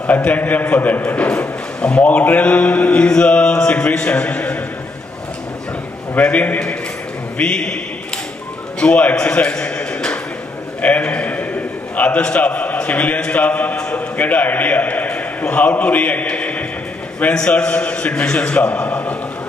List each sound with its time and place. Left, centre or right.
0.0 s a man's voice: left
6.1 s a man's voice: left
9.2 s a sound: left
10.8 s a man's voice: left